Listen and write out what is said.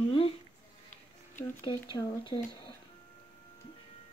이렇게 적어주세요.